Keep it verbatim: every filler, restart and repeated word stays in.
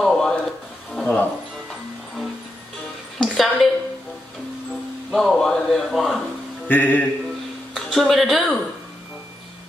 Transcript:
No, I didn't. Hold on. You found it? No, I didn't find it. What you want me to do?